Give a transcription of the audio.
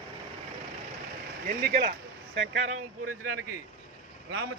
ఎన్నికల శంఖారావం పూరించడానికి.